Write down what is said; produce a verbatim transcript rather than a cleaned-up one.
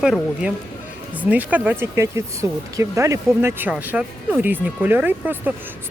Паперові. Знижка двадцять п'ять відсотків. Далі повна чаша, ну, різні кольори, просто.